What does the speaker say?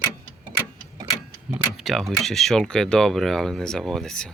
Ну, втягуючи, щолкає добре, але не заводиться.